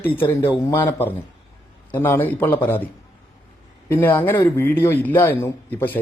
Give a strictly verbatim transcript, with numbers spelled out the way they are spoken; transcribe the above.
ടീച്ചറിന്റെ ഉമ്മാനെ പറഞ്ഞു എന്നാണ് ഇപ്പോഴുള്ള പരാതി. പിന്നെ അങ്ങനെ ഒരു വീഡിയോ ഇല്ല എന്നും ഇപ്പൊ.